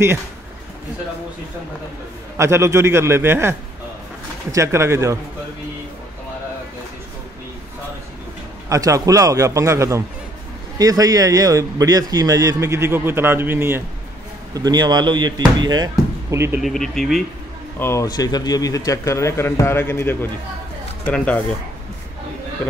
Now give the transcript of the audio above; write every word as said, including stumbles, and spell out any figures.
नहीं, सर अब वो सिस्टम खत्म कर दिया। अच्छा, लोग चोरी कर लेते हैं, हाँ। चेक करा के जाओ। कुकर भी और तुम्हारा गैस स्टोव भी सारा चीज़ ओपन हो। अच्छा, खुला हो गया, पंगा ख़त्म। ये सही है, ये बढ़िया स्कीम है ये, इसमें किसी को कोई तराज भी नहीं है। तो दुनिया वालों, ये टीवी है, खुली डिलीवरी टीवी। और शेखर जी अभी इसे चेक कर रहे हैं, करंट आ रहा है कि नहीं। देखो जी, करंट आ गया।